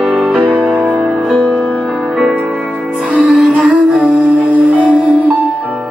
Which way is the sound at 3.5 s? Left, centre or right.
Right.